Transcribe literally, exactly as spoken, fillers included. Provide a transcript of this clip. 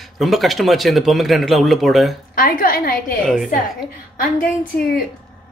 ரொம்ப கஷ்டமாச்சு இந்த பொமக்ரானட்லாம் உள்ளே போட. I got an idea. Oh, yeah. So I'm going to.